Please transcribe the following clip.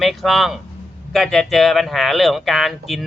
ไม่คล่อง ก็จะเจอปัญหาเรื่องของการกิน